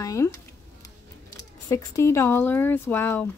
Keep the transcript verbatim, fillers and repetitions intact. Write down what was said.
sixty dollars. Wow.